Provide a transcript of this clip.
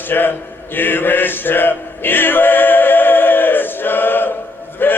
І вище, і вище.